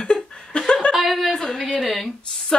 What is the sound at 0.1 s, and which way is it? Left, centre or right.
Laughter, left.